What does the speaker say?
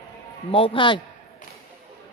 1-2.